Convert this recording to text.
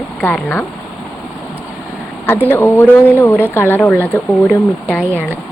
കാരണം അതിൽ ഓരോന്നിലും ഓരോ കളറുള്ളത് ഓരോ മിഠായിയാണ്.